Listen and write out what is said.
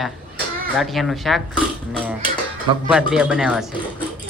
ગાંઠિયાનું શાક અને મગભાત બે બનાવ્યા છે.